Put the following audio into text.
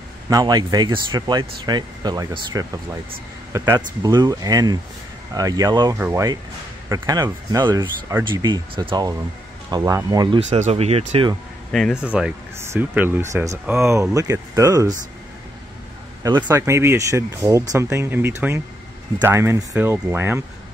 Not like Vegas strip lights, right? But like a strip of lights. But that's blue and yellow or white. Or kind of, no, there's RGB, so it's all of them. A lot more luces over here too. Dang, this is like super luces. Oh, look at those. It looks like maybe it should hold something in between. Diamond filled lamp.